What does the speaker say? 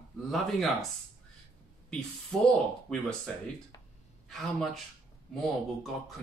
loving us before we were saved, how much more will God